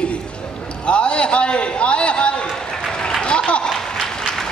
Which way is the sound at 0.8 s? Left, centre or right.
Left.